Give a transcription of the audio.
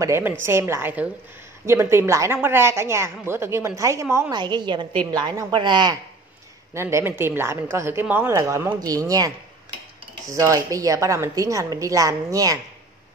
Mà để mình xem lại thử. Giờ mình tìm lại nó không có ra cả nhà. Hôm bữa tự nhiên mình thấy cái món này, cái giờ mình tìm lại nó không có ra. Nên để mình tìm lại mình coi thử cái món là gọi món gì nha. Rồi bây giờ bắt đầu mình tiến hành mình đi làm nha.